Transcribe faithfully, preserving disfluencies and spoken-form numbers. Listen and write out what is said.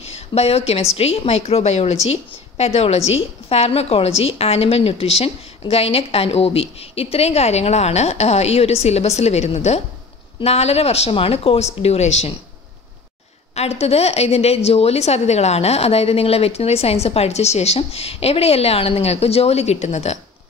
Biochemistry, microbiology, pathology, pharmacology, animal nutrition, gynaec and O B. ഇത്രയും കാര്യങ്ങളാണ് ഈ ഒരു സിലബസിൽ വരുന്നത്. നാലര വർഷമാണ് കോഴ്സ് ഡ്യൂറേഷൻ. അടുത്തത് ഇതിൻ്റെ ജോലി സാധ്യതകളാണ്. അതായത് നിങ്ങൾ വെറ്റിനറി സയൻസ് പഠിച്ച ശേഷം എവിടെയെല്ലാമാണ് നിങ്ങൾക്ക് ജോലി കിട്ടുന്നത്.